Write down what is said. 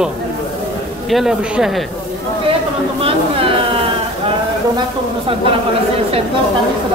يلا يا أبو الشهي. Oke teman-teman, donatur Nusantara Palestina Center kami.